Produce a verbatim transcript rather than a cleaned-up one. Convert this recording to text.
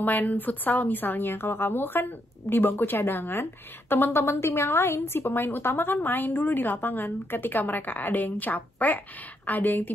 Main futsal misalnya, kalau kamu kan di bangku cadangan, teman-teman tim yang lain, si pemain utama kan main dulu di lapangan. Ketika mereka ada yang capek, ada yang.